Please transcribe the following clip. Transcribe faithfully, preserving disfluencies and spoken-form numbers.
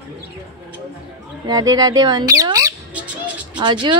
राधे राधे भनिदियो। हजुर।